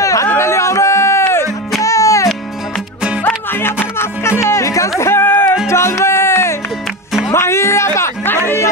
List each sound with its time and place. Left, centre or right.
0.0 s a sound: left
1.8 s music: left
3.3 s music: left
5.1 s music: left